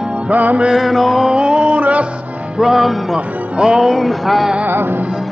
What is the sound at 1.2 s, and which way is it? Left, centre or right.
Music, right.